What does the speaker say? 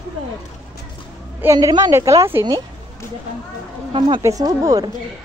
Yang dari mana? Dari kelas ini? Kamu HP subur.